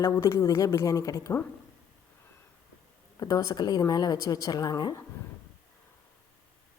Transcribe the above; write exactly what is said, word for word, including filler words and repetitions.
நல்லா உதிரி உதிரியாக பிரியாணி கிடைக்கும். இப்போ தோசைக்கல்லை இது மேலே வச்சு வச்சிடலாங்க.